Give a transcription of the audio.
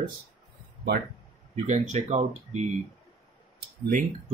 But you can check out the link to